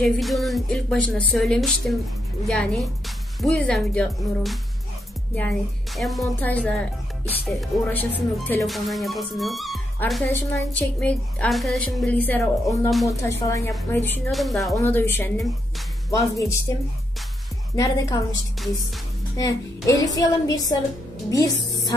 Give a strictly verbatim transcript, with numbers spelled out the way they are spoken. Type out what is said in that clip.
Videonun ilk başında söylemiştim yani, bu yüzden video atmıyorum. Yani hem montajla işte uğraşasım yok, telefondan yapasım yok. Arkadaşımdan çekmeyi, arkadaşım bilgisayara ondan montaj falan yapmayı düşünüyordum da ona da üşendim. Vazgeçtim. Nerede kalmıştık biz? He, Elif Yalın bir sarı bir.